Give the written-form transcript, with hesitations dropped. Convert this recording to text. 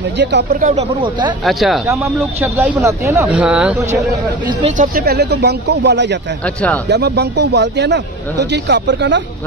ये कॉपर का डमरू होता है। अच्छा। जब हम लोग शरदाई बनाते हैं ना, हाँ। तो इसमें सबसे पहले तो बंक को उबाला जाता है। अच्छा। जब हम बंक को उबालते हैं ना, तो ये कॉपर का ना।